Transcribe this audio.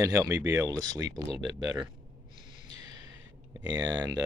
And help me be able to sleep a little bit better. And